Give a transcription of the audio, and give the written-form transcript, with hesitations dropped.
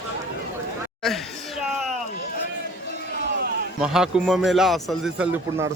మహాకుంభమేళా అసలు దిసలు ఇప్పుడు.